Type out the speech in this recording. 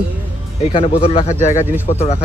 এইখানে বোতল রাখার জায়গা, জিনিসপত্র রাখার।